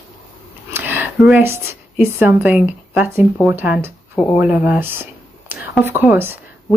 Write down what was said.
Rest is something that's important for all of us. Of course, we